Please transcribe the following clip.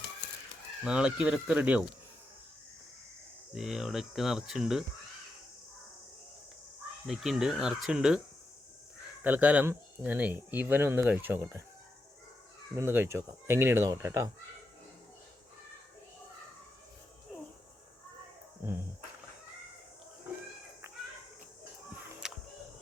നാളേക്ക് ഇവരൊക്കെ റെഡിയാവും. ദേ അവിടെയൊക്കെ നിറച്ചുണ്ട്, ഇതൊക്കെയുണ്ട്, നിറച്ചുണ്ട്. തൽക്കാലം ഞാനേ ഇവനൊന്ന് കഴിച്ചു നോക്കട്ടെ, ഇവനൊന്ന് കഴിച്ചു നോക്കാം എങ്ങനെയുണ്ട് നോക്കട്ടെ കേട്ടോ.